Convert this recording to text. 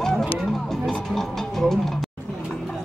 Gin, whisky, rum.